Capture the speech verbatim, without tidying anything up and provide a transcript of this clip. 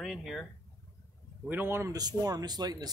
In here. We don't want them to swarm this late in the